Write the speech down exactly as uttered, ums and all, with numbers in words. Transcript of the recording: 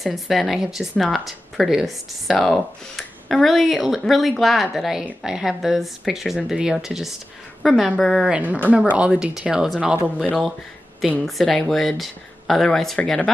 Since then, I have just not produced. So I'm really, really glad that I, I have those pictures and video to just remember and remember all the details and all the little things that I would otherwise forget about.